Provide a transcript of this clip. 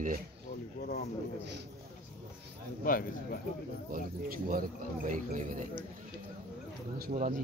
दे। चूहा रखा भाई कोई।